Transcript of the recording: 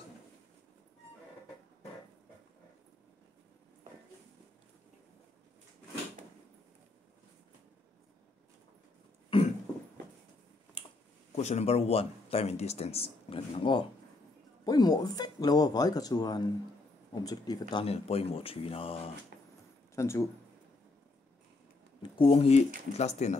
Question number 1, time and distance. Kan nang o. Pawimawh vek lo a vai kha chuan objective atan hian pawimawh thin a. Chhan chu kuang hi class 10 ah.